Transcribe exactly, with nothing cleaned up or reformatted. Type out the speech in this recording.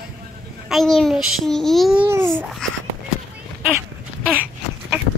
Ayun na she is.